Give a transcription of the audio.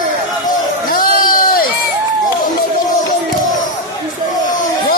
Nice!